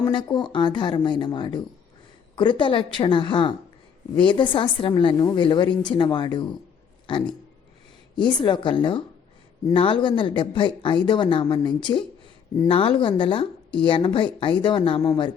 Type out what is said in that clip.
మునకు ఆధారమైనవాడు, కృతలక్షణ వేదశాస్త్రములను వెలువరించినవాడు అని. ఈ శ్లోకంలో 475వ నామం నుంచి 485వ నామం వరకు.